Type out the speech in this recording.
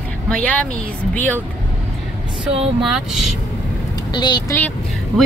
Miami is built so much lately. We